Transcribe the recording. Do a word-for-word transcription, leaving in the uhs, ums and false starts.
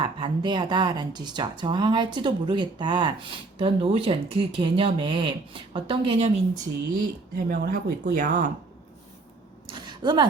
반대하다 라는 뜻이죠. 저항할지도 모르겠다. The notion, 그 개념에 어떤 개념인지 설명을 하고 있고요. 음악.